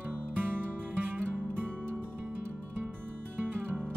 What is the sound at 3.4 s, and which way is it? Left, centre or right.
Music, right.